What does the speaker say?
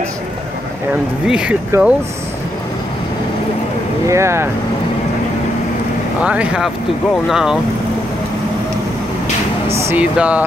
And vehicles. Yeah, I have to go now see the